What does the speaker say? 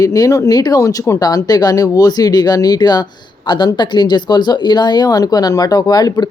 నేను నీట్గా ఉంచుకుంటా, అంతేగాని ఓసిడిగా నీట్గా అదంతా క్లీన్ చేసుకోవాలి. సో ఇలా ఏం అనుకోను అనమాట. ఒకవేళ ఇప్పుడు